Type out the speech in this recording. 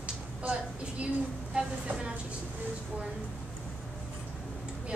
But if you have the Fibonacci sequence 1, we